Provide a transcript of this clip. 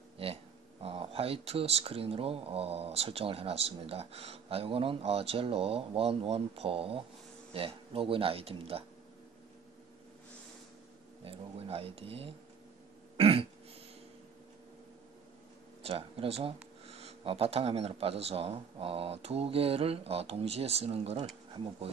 예, 화이트 스크린으로 설정을 해놨습니다. 요거는 0114 예, 로그인 아이디입니다. 예, 로그인 아이디. 자, 그래서 바탕화면으로 빠져서 두 개를 동시에 쓰는 거를 한번 보여.